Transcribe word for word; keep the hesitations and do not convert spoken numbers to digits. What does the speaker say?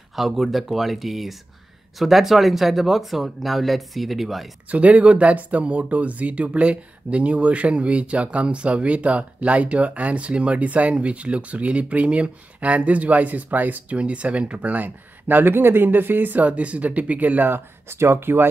How good the quality is. So that's all inside the box. So now let's see the device. So there you go, that's the Moto Z two Play, the new version, which uh, comes uh, with a lighter and slimmer design, which looks really premium. And this device is priced twenty-seven triple nine. Now looking at the interface, uh, this is the typical uh, stock U I.